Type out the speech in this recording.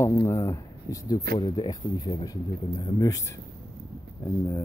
Dan is het natuurlijk voor de echte liefhebbers natuurlijk een must. En